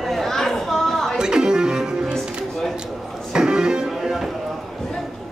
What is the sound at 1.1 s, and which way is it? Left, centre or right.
Music, centre.